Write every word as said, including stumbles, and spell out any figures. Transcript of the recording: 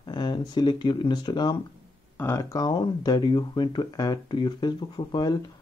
And select your Instagram account that you want to add to your Facebook profile.